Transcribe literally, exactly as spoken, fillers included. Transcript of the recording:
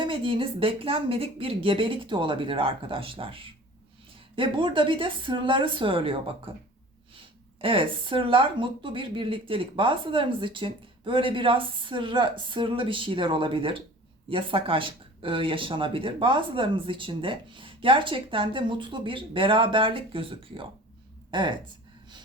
Göremediğiniz beklenmedik bir gebelik de olabilir arkadaşlar. Ve burada bir de sırları söylüyor bakın. Evet, sırlar, mutlu bir birliktelik. Bazılarınız için böyle biraz sırra, sırlı bir şeyler olabilir. Yasak aşk e, yaşanabilir. Bazılarınız için de gerçekten de mutlu bir beraberlik gözüküyor. Evet.